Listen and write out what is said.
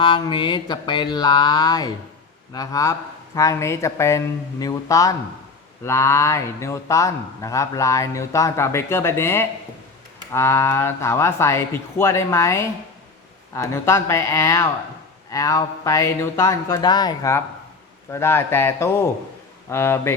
ข้างนี้จะเป็น line นะครับ ข้างนี้จะเป็น neutral line neutral นะครับ line neutral จากเบรกเกอร์แบบนี้ ถามว่าใส่ผิดขั้วได้ไหม neutral ไป L L ไป neutral ก็ได้ครับ ก็ได้แต่ตู้ เบรก